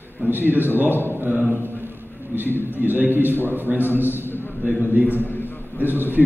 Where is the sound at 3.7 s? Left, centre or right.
Right.